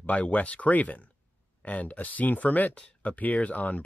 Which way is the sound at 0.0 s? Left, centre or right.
Left.